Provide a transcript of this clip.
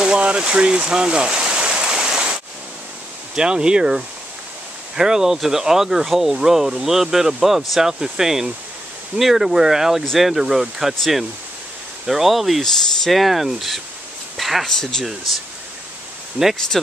A lot of trees hung up. Down here, parallel to the Auger Hole Road, a little bit above South Newfane, near to where Alexander Road cuts in, there are all these sand passages next to